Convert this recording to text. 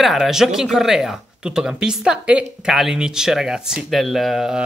Rara, Joaquin Correa, tuttocampista, e Kalinic, ragazzi, del